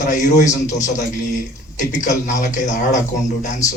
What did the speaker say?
ಥರ heroism ತೋರ್ಸೋದಾಗ್ಲಿ, typical ನಾಲ್ಕೈದು ಹಾಡು ಹಾಕೊಂಡು ಡ್ಯಾನ್ಸು.